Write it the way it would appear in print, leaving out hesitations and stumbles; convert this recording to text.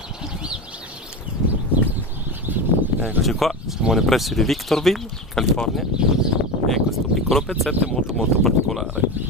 Eccoci qua, siamo nei pressi di Victorville, California, e questo piccolo pezzetto è molto molto particolare.